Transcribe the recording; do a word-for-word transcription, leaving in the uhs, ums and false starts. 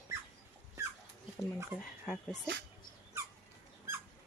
অকণমানকৈ শাক হৈছে।